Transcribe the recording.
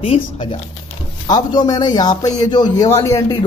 30,000। अब जो मैंने यहाँ पे ये वाली एंट्री।